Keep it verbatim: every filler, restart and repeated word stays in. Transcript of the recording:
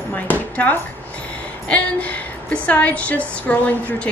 My TikTok. And besides just scrolling through TikTok,